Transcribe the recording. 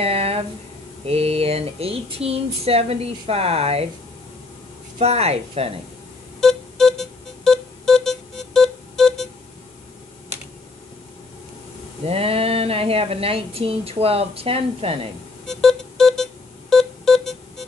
Have an 1875 5 pfennig. Then I have a 1912 10 pfennig.